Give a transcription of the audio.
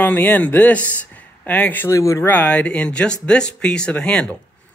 On the end, this actually would ride in just this piece of the handle.